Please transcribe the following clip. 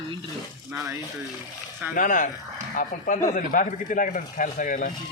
ना ना, इंटरव्ह्यू. ना ना, आपण 15 जणी, भाकरी किती लागणार खायला सगळ्याला?